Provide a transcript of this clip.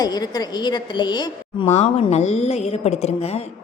இருக்கிற ஈரத்துலேயே மாவை நல்லா ஈரப்படுத்திடுங்க.